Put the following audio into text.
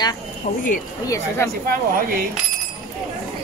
啊，好熱，好熱，小心。食翻喎可以。